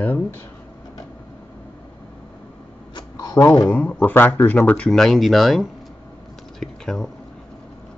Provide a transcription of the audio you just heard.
And Chrome Refractors number 299. Take a count.